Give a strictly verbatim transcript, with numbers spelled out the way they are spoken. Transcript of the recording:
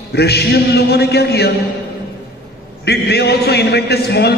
Russian लोगों ने क्या किया? Did they also invent a small